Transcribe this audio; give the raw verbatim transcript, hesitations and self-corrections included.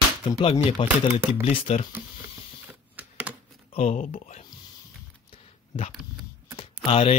Îmi plac mie pachetele tip blister. Oh boy. Da. Are.